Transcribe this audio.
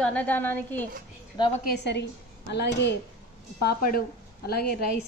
అన్నదానానికి రవ కేసరి, అలాగే పాపడు, అలాగే రైస్.